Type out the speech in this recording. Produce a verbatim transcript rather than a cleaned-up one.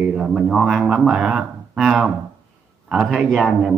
Là mình ngon ăn lắm rồi đó, thấy không? Ở thế gian này.